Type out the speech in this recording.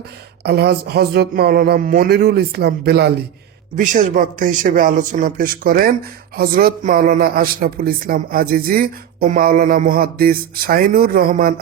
আলহাজ হজরত মাওলানা মনিরুল ইসলাম বেলালী। বিশেষ বক্তা হিসেবে আলোচনা পেশ করেন হজরত মাওলানা আশরাফুল ইসলাম আজিজি ও মাওলানা মুহাদ্দিস শাহিনুর রহমান।